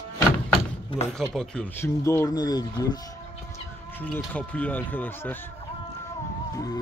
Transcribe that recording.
Burayı kapatıyoruz. Şimdi doğru nereye gidiyoruz? Şurada kapıyı arkadaşlar.